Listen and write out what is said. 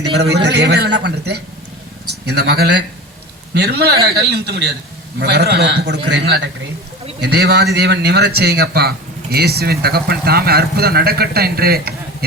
நிமிர வைத்த தேவன் என்ன பண்றது? இந்த மகளை நிர்மலா டாக்டர் நிமித்த முடியாது. உங்கள் கரத்தில் ஒப்பு கொடுக்கிறேன். நிர்மலா டாக்டரே. என் தேவாதி தேவன் நிமிரச் செய்யுங்கப்பா. இயேசுவின் தகப்பன் தாமே அற்புதம் நடக்கட்டும் என்று.